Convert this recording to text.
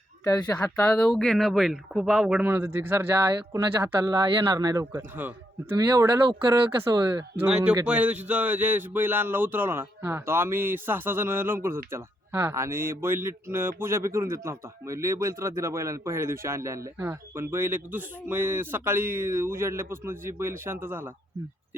त्या दिवशी हातात घेणं बैल खूप अवघड म्हणत होते की सरजा कुणाच्या हाताला येणार नाही लवकर. हो. तुम्ही एवढ्या लवकर कसं जुळवून घेतलं? नाही, तो पहिल्या दिवशी ज्या दिवशी बैल आणला, उतरवला ना, तो आम्ही सहा सहा जण लमकत होतो त्याला. आणि बैल नीट पूजा बी करून देत नव्हता. मग लय बैल त्रास दिला बैलाने पहिल्या दिवशी आणले आणले. पण बैल एक म्हणजे सकाळी उजाडल्यापासून जी बैल शांत झाला.